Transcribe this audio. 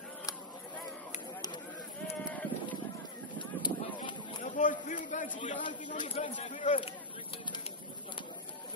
Now, boys, clear the bench. If you got anything on the bench, clear it.